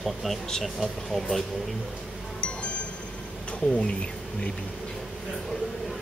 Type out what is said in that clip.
0.9% alcohol by volume. Tawny, maybe.